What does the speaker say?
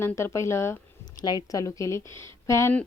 नंतर पहिलं लाईट चालू केली, फॅन.